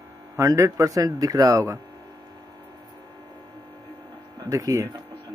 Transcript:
100% दिख रहा होगा। देखिए।